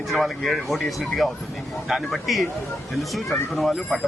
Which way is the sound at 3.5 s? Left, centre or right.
Centre.